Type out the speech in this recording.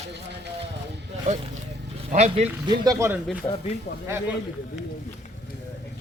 ভাই, বিলটা করেন, বিলটা। বিল।